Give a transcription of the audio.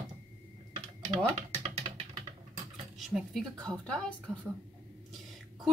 Ja. Schmeckt wie gekaufter Eiskaffee. Cool.